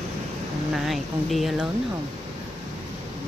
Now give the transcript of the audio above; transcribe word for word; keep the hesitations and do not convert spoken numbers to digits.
Con nai, con đia lớn không?